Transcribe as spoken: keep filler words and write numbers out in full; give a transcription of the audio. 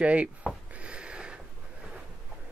Shape.